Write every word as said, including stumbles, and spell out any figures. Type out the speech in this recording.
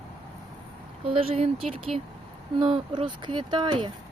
Але ж він тільки но розквітає.